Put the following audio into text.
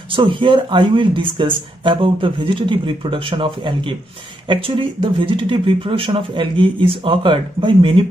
So here I will discuss about the vegetative reproduction of algae. Actually, the vegetative reproduction of algae is occurred by many